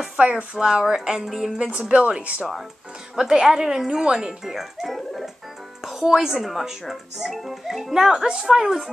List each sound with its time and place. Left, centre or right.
0.2 s speech: right
1.6 s a woman's voice: right
3.2 s speech: centre